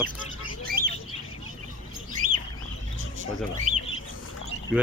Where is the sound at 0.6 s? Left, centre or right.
Right.